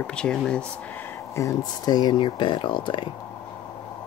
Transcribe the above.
Pajamas and stay in your bed all day.